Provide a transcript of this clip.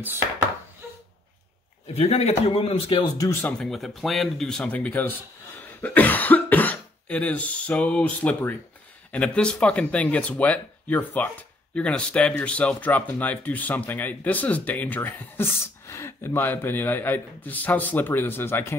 If you're going to get the aluminum scales, do something with it. Plan to do something, because it is so slippery. And if this fucking thing gets wet, you're fucked. You're going to stab yourself, drop the knife, do something. This is dangerous, in my opinion. Just how slippery this is. I can't.